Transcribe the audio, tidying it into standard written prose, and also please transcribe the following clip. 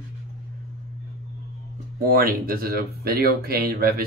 Warning, this is a video game.